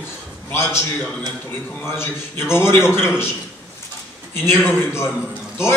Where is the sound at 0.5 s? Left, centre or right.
Left.